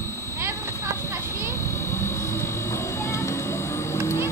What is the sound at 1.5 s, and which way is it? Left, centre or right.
Vehicle, left.